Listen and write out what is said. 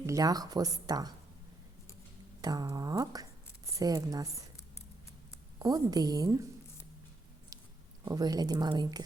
Для хвоста. Так, це в нас один у вигляді маленьких.